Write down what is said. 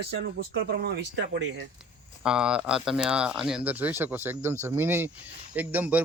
પુષ્કળ પ્રમાણમાં વિસ્તા પડી છે. આ તમે આની અંદર જોઈ શકો છો, એકદમ જમીન એકદમ.